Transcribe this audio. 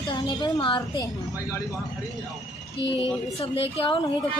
कहने पे मारते हैं कि सब लेके आओ, नहीं तो।